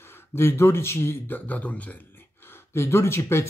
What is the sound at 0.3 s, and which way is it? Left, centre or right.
Speech, left.